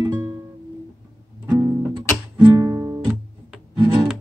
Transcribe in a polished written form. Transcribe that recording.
(no speech)